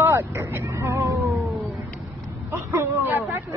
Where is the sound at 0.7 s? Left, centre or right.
Right.